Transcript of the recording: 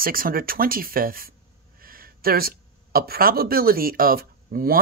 625th. There's a probability of 1